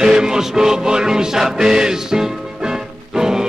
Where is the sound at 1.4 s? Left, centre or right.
Centre.